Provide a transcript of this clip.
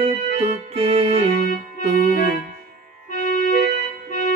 കേട്ടു കേട്ടു.